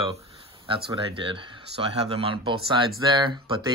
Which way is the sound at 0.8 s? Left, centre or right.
Centre.